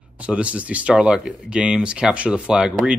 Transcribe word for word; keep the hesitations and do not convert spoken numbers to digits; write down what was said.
So this is the Starlark Games Capture the Flag Read.